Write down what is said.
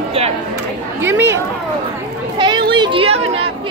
Give me, Haley, do you have a napkin?